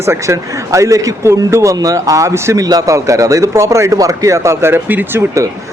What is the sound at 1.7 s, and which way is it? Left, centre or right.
Speech, right.